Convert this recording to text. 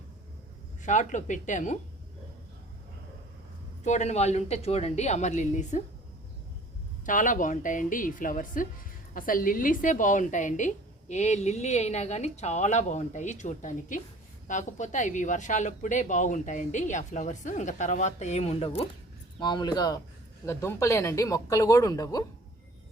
షార్ట్లో పెట్టాము, చూడని వాళ్ళు ఉంటే చూడండి. అమర్ లిల్లీస్ చాలా బాగుంటాయండి ఈ ఫ్లవర్స్. అసలు లిల్లీసే బాగుంటాయండి, ఏ లిల్లీ అయినా కానీ చాలా బాగుంటాయి చూడటానికి. కాకపోతే అవి వర్షాలప్పుడే బాగుంటాయండి ఆ ఫ్లవర్స్, ఇంకా తర్వాత ఏముండవు. మామూలుగా ఇంకా దుంపలేనండి, మొక్కలు కూడా ఉండవు.